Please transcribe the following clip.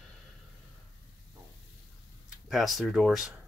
Pass-through doors.